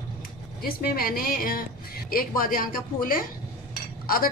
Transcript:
जिसमें मैंने एक बादियान का फूल है, आधा।